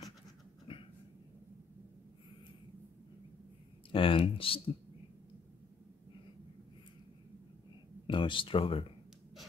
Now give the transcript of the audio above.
And no strawberry.